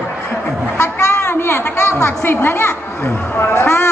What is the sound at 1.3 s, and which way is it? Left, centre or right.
A woman's voice, left.